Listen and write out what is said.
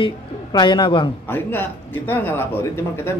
Klien abang? Ah, enggak, kita nggak laporin, cuma kita.